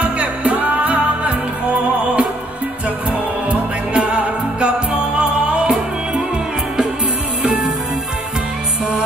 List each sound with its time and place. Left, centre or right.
0.0 s music: right
3.4 s music: right
7.4 s music: centre